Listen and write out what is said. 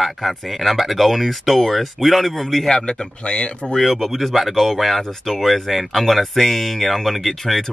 Content, and I'm about to go in these stores. We don't even really have nothing planned for real, but we just about to go around to stores, and I'm gonna sing, and I'm gonna get Trinity to